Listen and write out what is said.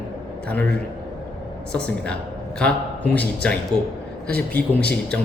단어를 썼습니다. 가 공식 입장이고 사실 비공식 입장.